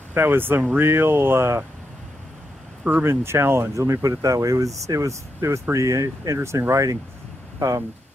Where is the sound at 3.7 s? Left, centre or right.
Right.